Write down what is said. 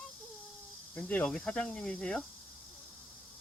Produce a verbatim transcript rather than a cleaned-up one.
근데 여기 사장님이세요?